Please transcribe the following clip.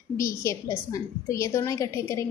BK plus 1। तो ये दोनों इकट्ठे करेंगे।